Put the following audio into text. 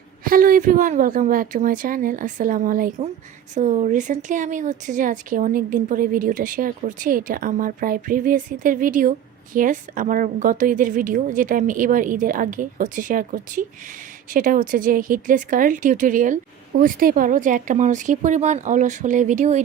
Hello everyone, welcome back to my channel. আসসালামু আলাইকুম। So recently আমি হচ্ছে যে আজকে অনেক দিন পরে ভিডিওটা শেয়ার করছি। এটা আমার প্রায় প্রিভিয়াস ঈদের ভিডিও, ইয়েস, আমার গত ঈদের ভিডিও, যেটা আমি এবার ঈদের আগে হচ্ছে শেয়ার করছি। সেটা হচ্ছে যে হিটলেস কার্ল টিউটোরিয়াল। বুঝতেই পারো যে একটা মানুষ কী পরিমাণ অলস হলে ভিডিও।